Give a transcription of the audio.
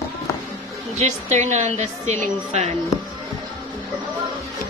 Just turn on the ceiling fan.